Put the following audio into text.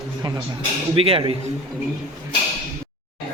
उभी काय आडवी.